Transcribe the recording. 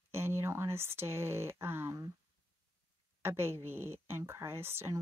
And you don't want to stay a baby in Christ and